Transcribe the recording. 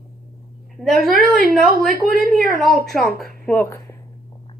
There's literally no liquid in here and all chunk. Look.